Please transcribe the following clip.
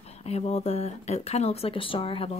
I have all the, it kind of looks like a star. I have all